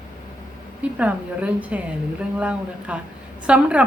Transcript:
พี่ปลามีเรื่องแชร์หรือเรื่องเล่านะคะสำหรับ